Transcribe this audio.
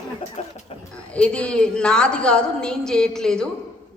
ఇది నాది కాదు, నేను చేయట్లేదు.